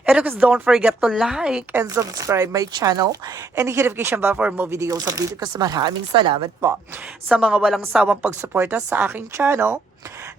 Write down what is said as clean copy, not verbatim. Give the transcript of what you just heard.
And of course, don't forget to like and subscribe my channel and hit notification bell for more videos update kasi maraming salamat po sa mga walang sawang pagsuporta sa aking channel.